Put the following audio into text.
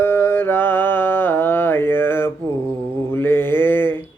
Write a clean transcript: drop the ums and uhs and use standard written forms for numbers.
રાય ભૂલે.